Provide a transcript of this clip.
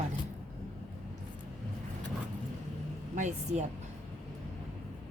ไม้เสียบ